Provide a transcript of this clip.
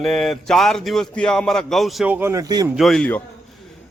અને 4 દિવસથી આ અમારા ગૌ સેવકોની ટીમ જોઈ લ્યો.